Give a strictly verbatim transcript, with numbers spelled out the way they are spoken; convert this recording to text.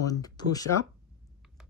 Push up.